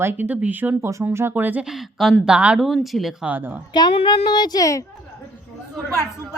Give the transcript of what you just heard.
সবাই কিন্তু ভীষণ প্রশংসা করেছে, কারণ দারুণ ছিল খাওয়া দাওয়া। কেমন রান্না হয়েছে?